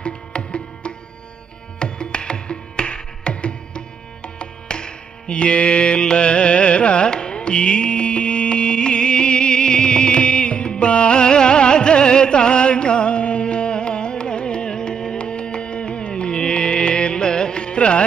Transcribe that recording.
ఏలరా ఈ బాధ. ఏలరా.